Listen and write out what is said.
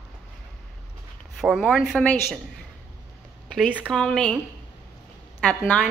For more information, please call me at 9.